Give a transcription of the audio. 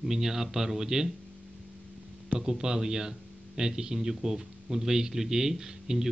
Меня о породе. Покупал я этих индюков у двоих людей.